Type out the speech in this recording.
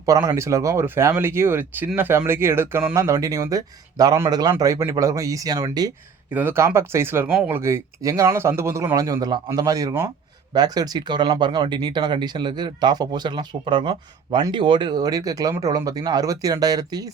சூப்பரான கண்டிஷனில் இருக்கும். ஒரு ஃபேமிலிக்கு, ஒரு சின்ன ஃபேமிலிக்கு எடுக்கணும்னா அந்த வண்டி நீங்கள் வந்து தாராளமாக எடுக்கலாம். ட்ரைவ் பண்ணி பழகும், ஈஸியான வண்டி. இது வந்து காம்பாக்ட் சைஸில் இருக்கும். உங்களுக்கு எங்கேனாலும் சந்து பொந்துக்குள்ள நுழைஞ்சு வந்துடலாம், அந்த மாதிரி இருக்கும். Back side seat கவரெல்லாம் பாருங்கள், வண்டி நீட்டான கண்டிஷனில் இருக்குது. டாப் அப்போசர்லாம் சூப்பராக இருக்கும். வண்டி ஓடி ஓடி இருக்க கிலோமீட்டர் எவ்வளோன்னு பார்த்தீங்கன்னா 62,000.